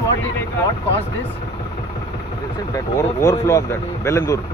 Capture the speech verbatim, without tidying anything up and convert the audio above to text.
What did, what caused this? They said that over, overflow of that Bellandur.